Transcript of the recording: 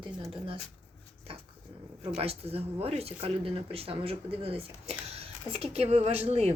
Людина до нас, так, пробачте, заговорюсь, яка людина прийшла, ми вже подивилися. Наскільки ви важливі.